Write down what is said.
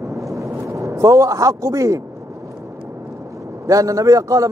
فهو أحق به، لأن النبي قال.